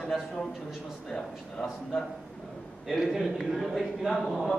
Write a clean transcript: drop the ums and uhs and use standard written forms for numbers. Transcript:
Parselasyon çalışması da yapmışlar. Aslında Evet, yürürlükteki plan bu ama.